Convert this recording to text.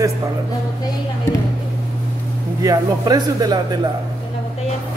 Esta, ¿verdad? La botella y la media botella. Ya, los precios de la botella.